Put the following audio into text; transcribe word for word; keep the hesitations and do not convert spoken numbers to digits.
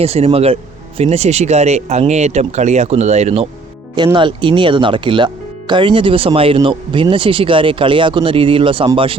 സിനിമകൾ ഭിന്നശേഷിക്കാരെ അങ്ങേയറ്റം കളിയാക്കുന്നതായിരുന്നു. എന്നാൽ ഇനി അത് നടക്കില്ല. കഴിഞ്ഞ ദിവസമായിരുന്നു ഭിന്നശേഷിക്കാരെ കളിയാക്കുന്ന രീതിയിലുള്ള സംഭാഷണം.